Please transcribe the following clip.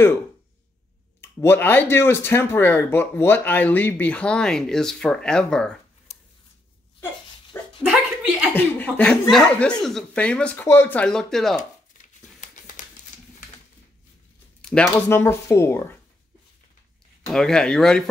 What I do is temporary, but what I leave behind is forever. That could be anyone. No, this is famous quotes. I looked it up. That was number 4. Okay, you ready for